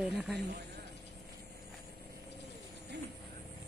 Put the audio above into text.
นะคะเนี่ย